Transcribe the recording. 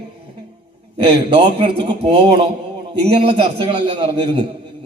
ഡോക്ടറെ അടുത്തേക്ക് പോവണോ, ഇങ്ങനെയുള്ള ചർച്ചകളല്ലേ നടന്നിരുന്നത്.